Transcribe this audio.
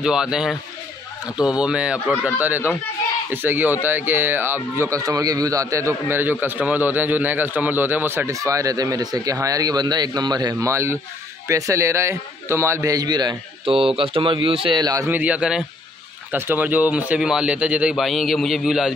जो आते हैं तो वो मैं अपलोड करता रहता हूँ। इससे ये होता है कि आप जो कस्टमर के व्यूज़ आते हैं तो मेरे जो कस्टमर्स होते हैं, जो नए कस्टमर्स होते हैं, वो सेटिस्फाई रहते हैं मेरे से कि हाँ यार ये बंदा एक नंबर है, माल पैसे ले रहा है तो माल भेज भी रहा है। तो कस्टमर व्यू से लाजमी दिया करें। कस्टमर जो मुझसे भी माल लेता है, जैसे कि भाई हैं कि मुझे व्यू लाजमी।